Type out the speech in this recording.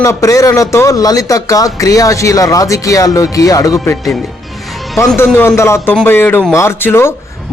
ప్రేరణతో లలితక్క క్రియాశీల రాజకీయాల్లోకి అడుగుపెట్టింది. 1997 మార్చిలో